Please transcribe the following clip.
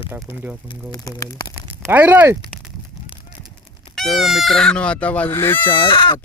टाकून देऊ आपण गवत धरायला. काय रे? तर मित्रांनो, आता वाजले 4. आता.